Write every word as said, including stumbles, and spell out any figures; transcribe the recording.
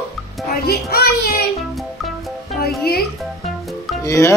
और ये ऑनियन और ये ये है।